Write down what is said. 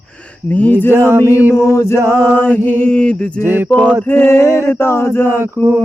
নিজামি মুজাহিদ যে পথের তাজা।